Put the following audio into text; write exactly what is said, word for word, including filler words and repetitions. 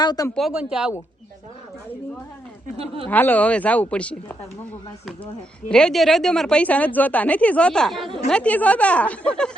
આવ તમે પોગો ને ત્યાં આવું. હાલો, હવે જાવું પડશે. રેવજો રેવજો, મારા પૈસા નથી જોતા, નથી જોતા, નથી જોતા.